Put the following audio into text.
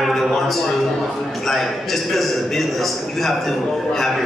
They want to. Like, just because it's a business, you have to have your